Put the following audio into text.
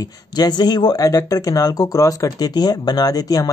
जैसे ही वो adductor canal को क्रॉस कर देती है, बना देती है।